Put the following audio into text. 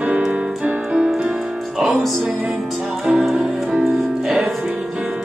Closing time, every new.